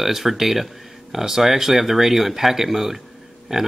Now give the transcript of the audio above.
Is for data. So I actually have the radio in packet mode, and